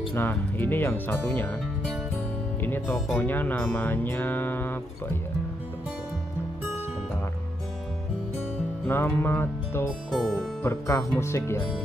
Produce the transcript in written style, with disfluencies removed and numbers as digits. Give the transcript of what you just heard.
Nah, ini yang satunya. Ini tokonya namanya apa ya? Toko, sebentar. Nama toko Berkah Musik ya.